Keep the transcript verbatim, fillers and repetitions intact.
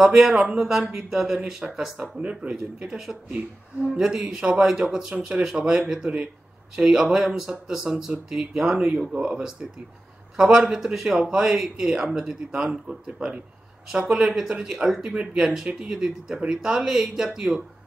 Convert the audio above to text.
তবে আর অন্নদান বিদ্যাদানের শাখা স্থাপনের প্রয়োজন কি? এটা সত্যি। যদি সবাই জগৎ সংসারে সবাইয়ের ভেতরে সেই অভয়ম সত্য সংশুদ্ধি জ্ঞান যোগ অবস্থিতি, সবার ভেতরে সেই অভয়কে আমরা যদি দান করতে পারি, সকলের ভেতরে যে আলটিমেট জ্ঞান সেটি যদি দিতে পারি, তাহলে এই জাতীয়।